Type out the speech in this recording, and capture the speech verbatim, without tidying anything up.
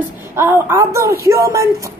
Uh, other humans.